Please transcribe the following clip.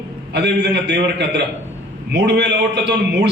అదేవిధంగా దేవరకద్ర 3000 ఓట్లతో 3.